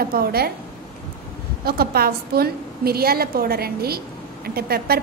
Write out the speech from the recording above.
Powder, ఒక పావు spoon మిరియాల పౌడర్ అండి, అంటే పెప్పర్.